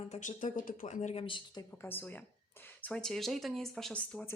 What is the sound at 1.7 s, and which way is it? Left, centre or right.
A woman's voice, left.